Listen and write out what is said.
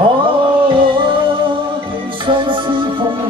啊，幾相思風。